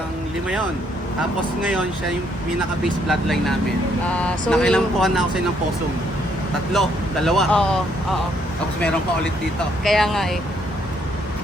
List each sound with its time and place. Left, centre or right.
3.1 s speech: centre
7.3 s speech: centre
9.8 s speech: centre